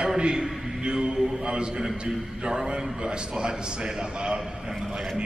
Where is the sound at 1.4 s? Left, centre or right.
Right.